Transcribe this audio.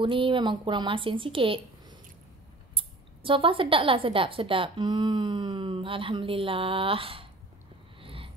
Ni memang kurang masin sikit. So far sedap lah, sedap, sedap. Alhamdulillah.